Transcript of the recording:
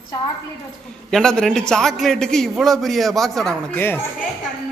Chocolate வச்சு. ஏன்டா அந்த ரெண்டு சாக்லேட்டுக்கு இவ்வளோ பெரிய பாக்ஸாடா உனக்கு?